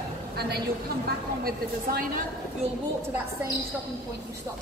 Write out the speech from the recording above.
And then you'll come back on with the designer. You'll walk to that same stopping point you stopped.